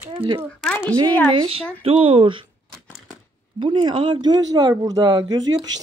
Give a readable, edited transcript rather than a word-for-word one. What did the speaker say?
Hangi şeyi Neymiş? açtın? Dur. Bu ne? Aa, göz var burada. Gözü yapıştır.